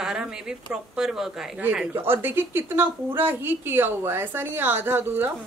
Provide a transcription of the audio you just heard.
में भी proper work आएगा, ये देखिए, और देखिए कितना पूरा ही किया हुआ है, ऐसा नहीं है आधा अधूरा।